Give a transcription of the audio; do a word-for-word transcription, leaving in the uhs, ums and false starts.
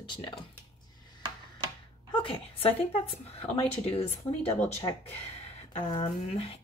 To know. Okay, so I think that's all my to-dos. Let me double check. Um,